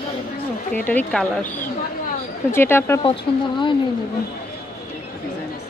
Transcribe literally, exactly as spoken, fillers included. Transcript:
ওকে, এটারই কালার। তো যেটা আপনার পছন্দ হয় নিয়ে নেবেন। ডিজাইন আছে।